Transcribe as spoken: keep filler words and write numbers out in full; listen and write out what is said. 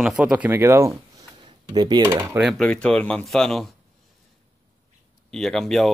Unas fotos que me he quedado de piedra. Por ejemplo, he visto el manzano y ha cambiado.